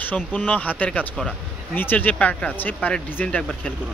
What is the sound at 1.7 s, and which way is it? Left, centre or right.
Speech, left.